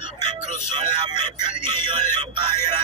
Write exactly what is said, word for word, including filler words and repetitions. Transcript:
Me cruzo la meca y yo le pagué.